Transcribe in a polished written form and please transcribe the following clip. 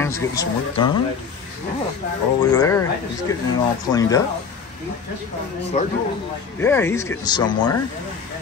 He's getting some work done. Oh, look there. He's getting it all cleaned up. Yeah, he's getting somewhere.